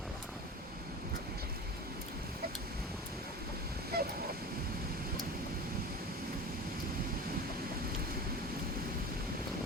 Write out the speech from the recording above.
(no speech)